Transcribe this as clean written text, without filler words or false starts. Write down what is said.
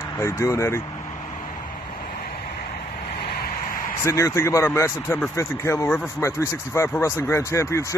How you doing, Eddie? Sitting here thinking about our match September 5th in Campbell River for my 365 Pro Wrestling Grand Championship.